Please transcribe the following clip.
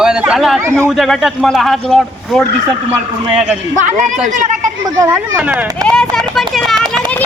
चला, तुम्ही उद्या भेटा, तुम्हाला हाच रोड रोड दिसेल तुम्हाला पूर्ण या गल्ली. बांधायला तुला गटात घालून. ए सरपंच आला.